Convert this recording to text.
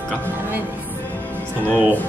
か？ダメです。その。